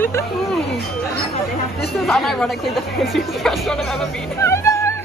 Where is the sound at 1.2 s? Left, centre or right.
Left.